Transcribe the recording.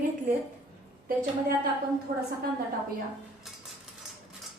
घेतलेत, त्याच्यामध्ये आता आपण थोडासा कांदा टाकूया.